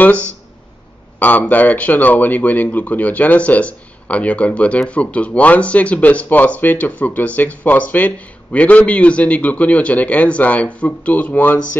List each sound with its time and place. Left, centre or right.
0.0 s a man's voice: centre